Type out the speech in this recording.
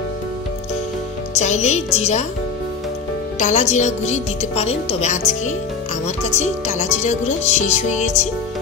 চাইলে টালা জিরা গুঁড়ি দিতে পারেন, তবে আজকে আমার কাছে টালা জিরা গুঁড়া শেষ হয়ে গেছে।